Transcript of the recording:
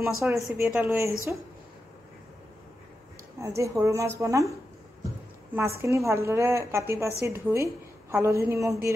মাছৰ ৰেচিপি এটা লৈ আহিছোঁ। আজি সৰু মাছ বনাম। মাছখিনি ভালদৰে কাটি বাচি ধুই হালধি নিমখ দি।